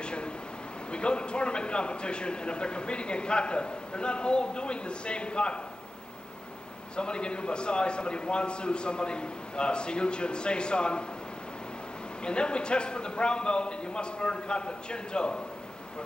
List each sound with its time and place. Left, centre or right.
0.0 s a sound: left
0.9 s a man's voice: left
7.0 s a man's voice: left
12.2 s a man's voice: left